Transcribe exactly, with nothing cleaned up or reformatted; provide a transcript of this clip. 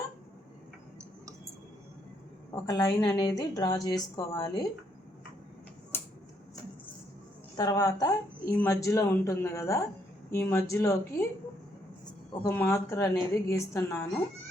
ఒక లైన్ అనేది డ్రా చేసుకోవాలి. తర్వాత ఈ మధ్యలో ఉంటుంది కదా, ఈ మధ్యలోకి ఒక మార్కర్ అనేది గీస్తున్నాను.